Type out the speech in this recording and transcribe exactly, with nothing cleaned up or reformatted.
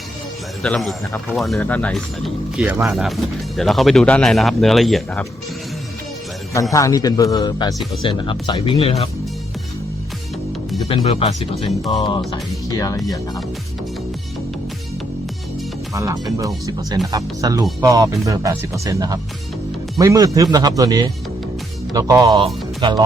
เซรามิกนะครับ เพราะว่าเนื้อด้านในใสเคลียร์มากนะครับ เดี๋ยวเราเข้าไปดูด้านในนะครับ เนื้อละเอียดนะครับ ด้านข้างนี่เป็นเบอร์ แปดสิบเปอร์เซ็นต์นะครับใสวิ้งเลยนะครับ ถึงจะเป็นเบอร์ แปดสิบเปอร์เซ็นต์ก็ใสเคลียร์ละเอียดนะครับ บานหลังเป็นเบอร์ หกสิบเปอร์เซ็นต์นะครับ สรุปก็เป็นเบอร์ แปดสิบเปอร์เซ็นต์นะครับ ไม่มืดทึบนะครับตัวนี้ แล้วก็กันร้อน